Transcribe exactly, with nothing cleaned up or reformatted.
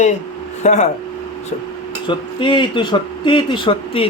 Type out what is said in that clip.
সত্যি তুই সত্যি তুই সত্যি।